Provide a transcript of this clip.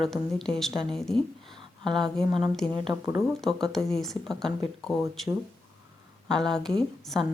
పడుతుంది టేస్ట్ అనేది. అలాగే మనం తినేటప్పుడు తొక్క తీసి పక్కన పెట్టుకోవచ్చు. అలాగే సన్న.